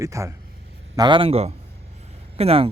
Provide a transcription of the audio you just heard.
이탈 나가는 거 그냥.